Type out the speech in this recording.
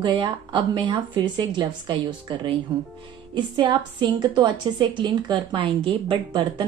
गया। अब मैं यहाँ फिर से ग्लव्स का यूज कर रही हूँ। इससे आप सिंक तो अच्छे से क्लीन कर पाएंगे, बट बर्तन।